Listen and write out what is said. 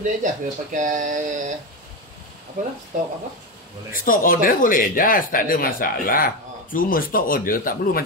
Boleh adjust ke pakai apa lah, stop apa? Boleh. Stop order boleh adjust, tak ada masalah. Cuma stop order tak perlu.